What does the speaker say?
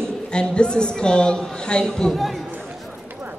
And this is called Haipu.